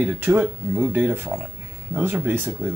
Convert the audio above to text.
Data to it, move data from it. Those are basically